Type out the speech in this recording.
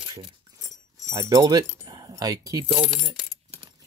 I build it. I keep building it.